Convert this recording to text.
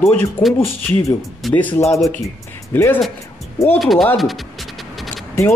De combustível desse lado aqui, beleza? O outro lado tem